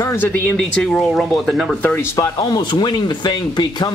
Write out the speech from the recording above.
Returns at the MDT Royal Rumble at the number 30 spot, almost winning the thing,